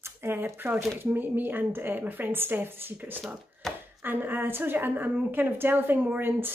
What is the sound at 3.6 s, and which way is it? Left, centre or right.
Chopping, centre.